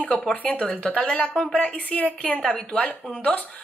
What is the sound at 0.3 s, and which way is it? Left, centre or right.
A woman's voice, left.